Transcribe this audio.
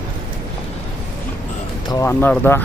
Tavanlarda.